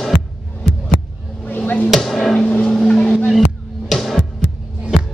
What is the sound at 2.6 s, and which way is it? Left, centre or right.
Vehicle, left.